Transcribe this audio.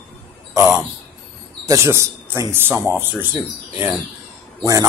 That's just things some officers do. And when